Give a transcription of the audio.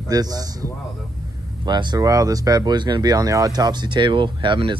This lasted a while though. Lasted a while. This bad boy's going to be on the autopsy table, having its